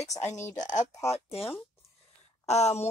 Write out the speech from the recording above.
I need to up-pot them.